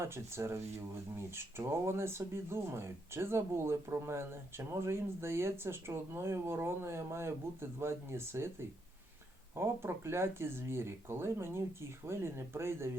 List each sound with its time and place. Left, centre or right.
0.0 s speech: right